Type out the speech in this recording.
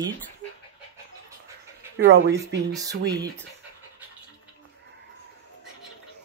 You're always being sweet.